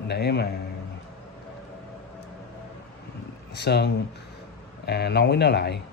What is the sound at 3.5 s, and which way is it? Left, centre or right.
A man's voice, left.